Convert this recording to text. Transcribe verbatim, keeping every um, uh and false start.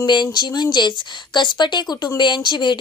कुटुंबियांची म्हणजेच कसपटे कुटुंबियांची भेट.